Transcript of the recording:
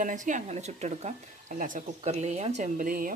അങ്ങനെ ചുട്ടെടുക്കാം. അല്ല വെച്ചാൽ കുക്കറിൽ ചെയ്യാം, ചെമ്പിൽ ചെയ്യാം.